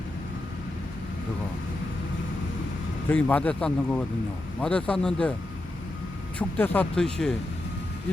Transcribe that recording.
저거 저기 마대 쌓는 거거든요. 마대 쌓는데 축대 쌓듯이.